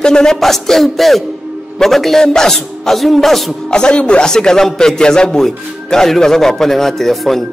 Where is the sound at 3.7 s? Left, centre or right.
Centre.